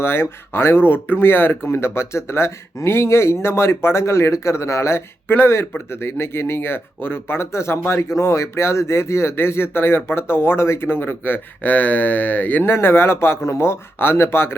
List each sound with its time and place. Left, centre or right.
0.0 s speech: left
12.7 s speech: left